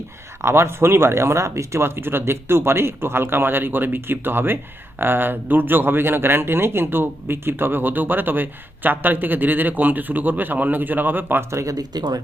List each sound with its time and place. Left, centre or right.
0.4 s speech: right
11.5 s speech: right